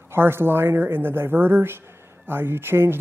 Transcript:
hearth liner and the diverters. You change